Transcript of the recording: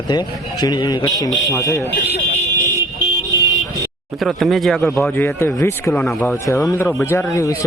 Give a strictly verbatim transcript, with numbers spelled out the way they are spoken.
તે ઝીણી ઝીણી કટકી મિક્સમાં છે. મિત્રો, તમે જે આગળ ભાવ જોઈએ તે વીસ કિલોના ભાવ છે. હવે મિત્રો, બજારની વિશે.